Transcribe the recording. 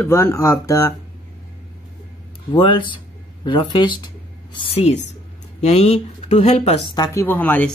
One of the world's roughest seas, यानी to help us, ताकि वो हमारे।